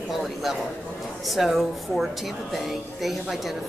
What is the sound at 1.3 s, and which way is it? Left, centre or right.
A woman's voice, centre.